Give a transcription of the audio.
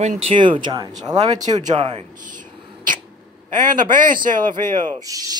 11-2 Giants. 11-2 Giants. And the base field.